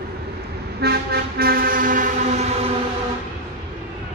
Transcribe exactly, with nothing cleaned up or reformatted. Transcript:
(no speech)